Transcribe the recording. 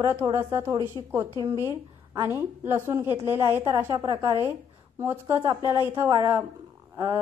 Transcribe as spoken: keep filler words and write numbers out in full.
थोडंसं थोडीशी कोथिंबीर आणि लसूण घेतलेलं आहे. तर अशा प्रकारे मोजकंच आपल्याला इथं वाळा.